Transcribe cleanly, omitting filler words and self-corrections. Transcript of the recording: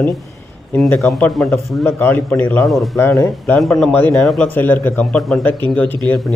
பண்ணி இந்த கம்பார்ட்மெண்ட்டை ஃபுல்லாக காலி பண்ணிடலான்னு ஒரு பிளான் பண்ண மாதிரி 9 o'clock சைடில் இருக்க கம்பார்ட்மெண்ட்டை கிங்கை வச்சு கிளியர் பண்ணி.